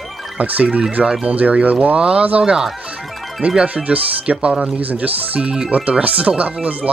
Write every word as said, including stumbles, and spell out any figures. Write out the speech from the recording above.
Like, say, the Dry Bones area was. Oh god. Maybe I should just skip out on these and just see what the rest of the level is like.